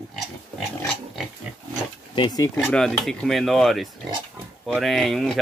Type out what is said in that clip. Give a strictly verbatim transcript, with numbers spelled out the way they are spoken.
Tem cinco grandes e cinco menores. Porém, um já